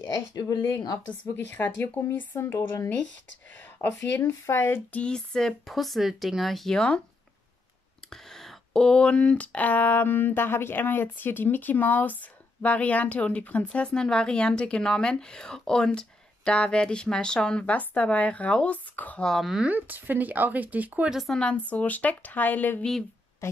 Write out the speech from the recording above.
Echt überlegen, ob das wirklich Radiergummis sind oder nicht. Auf jeden Fall diese Puzzle-Dinger hier. Und da habe ich einmal jetzt hier die Mickey Maus Variante und die Prinzessinnen-Variante genommen. Und da werde ich mal schauen, was dabei rauskommt. Finde ich auch richtig cool. Das sind dann so Steckteile wie bei